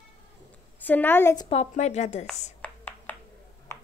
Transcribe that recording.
So now let's pop my brothers.